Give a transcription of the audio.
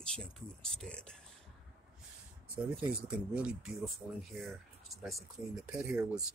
Shampooed instead. So everything's looking really beautiful in here. It's nice and clean. The pet hair was